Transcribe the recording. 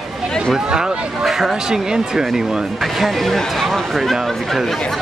Without crashing into anyone. I can't even talk right now because